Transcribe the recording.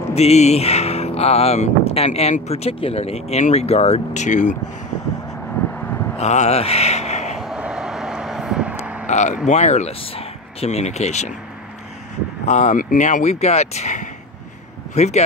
And particularly in regard to wireless communication. Now we've got